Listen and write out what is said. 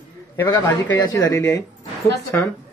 हे बघा, भाजी काही अशी झालेली आहे, खूप छान.